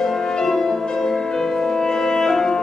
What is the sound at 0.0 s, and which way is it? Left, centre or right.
Music, centre.